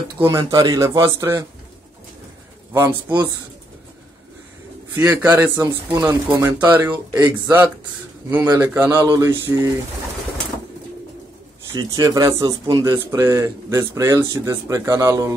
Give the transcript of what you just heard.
Comentariile voastre, v-am spus, fiecare să-mi spună în comentariu exact numele canalului și ce vrea să spun despre el și despre canalul.